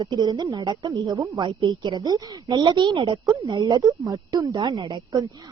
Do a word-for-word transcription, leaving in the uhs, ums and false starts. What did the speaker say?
இருந்து நடக்க மிகவும் வாய்ப்பிருக்கிறது. நல்லதே நடக்கும், நல்லது மட்டும்தான் நடக்கும்.